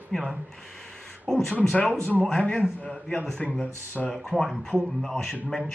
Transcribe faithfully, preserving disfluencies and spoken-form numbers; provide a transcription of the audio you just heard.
you know, all to themselves and what have you. Uh, the other thing that's uh, quite important that I should mention.